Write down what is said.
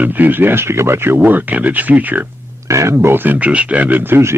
Enthusiastic about your work and its future, and both interest and enthusiasm.